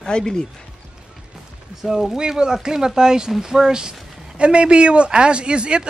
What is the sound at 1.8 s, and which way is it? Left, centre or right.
Speech, centre.